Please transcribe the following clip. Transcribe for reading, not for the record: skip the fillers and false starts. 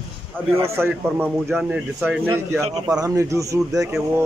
अभी उस साइड पर मामूजान ने डिसाइड नहीं किया, पर हमने जो सूट देखे वो।